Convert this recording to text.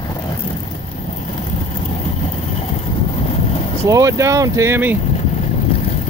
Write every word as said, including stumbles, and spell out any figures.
Slow it down, Tammy.